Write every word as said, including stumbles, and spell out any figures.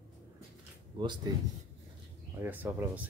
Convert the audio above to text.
Gostei. Olha só pra vocês.